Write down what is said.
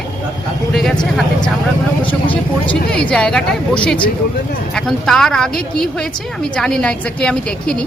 পড়ে গেছে, হাতের চামড়াগুলো খসে খসে পড়ছিল, এই জায়গাটায় বসেছিল। এখন তার আগে কি হয়েছে আমি জানি না এক্স্যাক্টলি, আমি দেখিনি।